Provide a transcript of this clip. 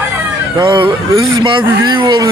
This is my review of